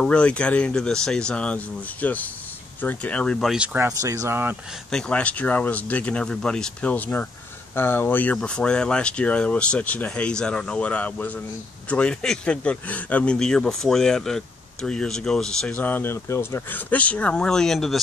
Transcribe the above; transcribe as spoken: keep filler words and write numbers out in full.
Really got into the Saisons and was just drinking everybody's craft Saison. I think last year I was digging everybody's Pilsner. Uh, well, year before that, last year I was such in a haze, I don't know what I was enjoying anything. But I mean, the year before that, uh, three years ago, was a Saison and a Pilsner. This year I'm really into the